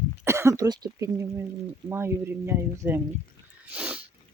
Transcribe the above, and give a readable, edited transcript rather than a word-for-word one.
Просто піднімаю, рівняю землю.